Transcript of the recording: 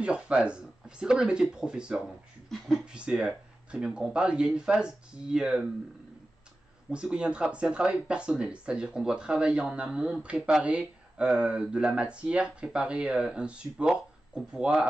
Plusieurs phases. C'est comme le métier de professeur, donc tu sais très bien de quoi on parle. Il y a une phase où c'est qu'il y a c'est un travail personnel, c'est-à-dire qu'on doit travailler en amont, préparer de la matière, préparer un support qu'on pourra